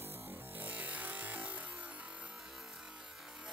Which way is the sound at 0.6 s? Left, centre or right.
Right.